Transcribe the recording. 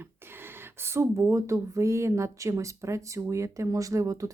В суботу ви над чимось працюєте, можливо, тут.